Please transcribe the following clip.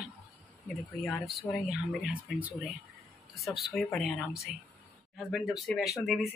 ये देखो, ये आरफ सो रहे हैं, यहाँ मेरे हस्बैंड सो रहे हैं। तो सब सोए पड़े हैं आराम से। हस्बैंड जब से वैष्णो देवी से।